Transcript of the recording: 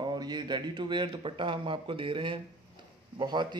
और ये ready to where दुपट्टा हम आपको दे रहे हैं। बहुत ही।